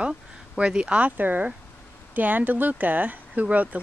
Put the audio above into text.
Where the author, Dan DeLuca, who wrote The